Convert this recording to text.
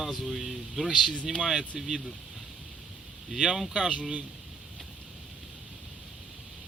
І, до речі, знімає це відео. І я вам кажу,